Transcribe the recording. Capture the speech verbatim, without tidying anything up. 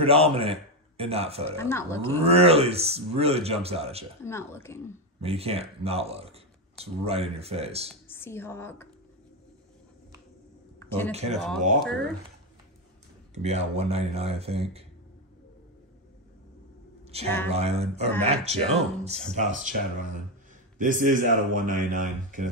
Predominant in that photo. I'm not looking. Really, really jumps out at you. I'm not looking. I mean, you can't not look. It's right in your face. Seahawk. Kenneth Oh, Kenneth Walker. Walker. Can be out one ninety-nine, I think. Chad Mac, Ryland. Or Mac Mac Jones. Jones. That was Chad Ryland. This is out of one ninety-nine. Kenneth.